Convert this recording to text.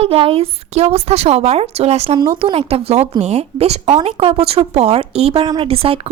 Guys, কি অবস্থা সবার? চলে আসলাম নতুন একটা ভ্লগ নিয়ে। বেশ অনেক কয়েক বছর পর এইবার আমরা ডিসাইড